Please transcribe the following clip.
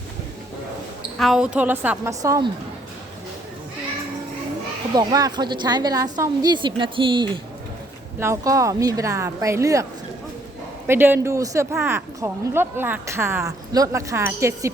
เอาโทรศัพท์มาซ่อม เขาบอกว่าเขาจะใช้เวลาซ่อม 20 นาที เราก็มีเวลาไปเลือก ไปเดินดูเสื้อผ้าของลดราคา ลดราคา